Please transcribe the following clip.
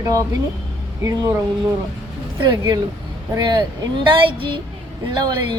ടോപ്പിന് 200-ഓ 300-ഓ ഇത്രയൊക്കെയുള്ളൂ. പറയാ ഉണ്ടായിട്ട് ഉള്ള പോലെ.